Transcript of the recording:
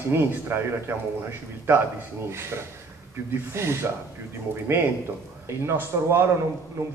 Sinistra, io la chiamo una civiltà di sinistra, più diffusa, più di movimento. Il nostro ruolo non